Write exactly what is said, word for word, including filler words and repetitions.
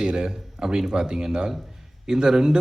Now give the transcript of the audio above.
செய்கிற அப்படின்னு பார்த்தீங்கன்னா, இந்த ரெண்டு.